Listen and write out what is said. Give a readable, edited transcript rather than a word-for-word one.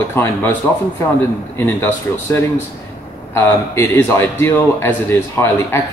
The kind most often found in industrial settings, it is ideal as it is highly accurate.